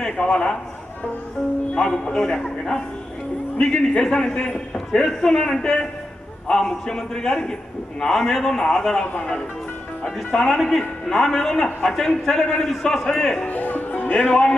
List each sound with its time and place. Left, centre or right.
0.2 s speech: left
1.8 s a man's voice: centre
9.0 s speech: left
10.0 s a man's voice: centre
13.5 s music: left